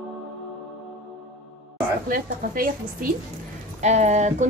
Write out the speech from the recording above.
الاستقلالية الثقافية فلسطين. كنت.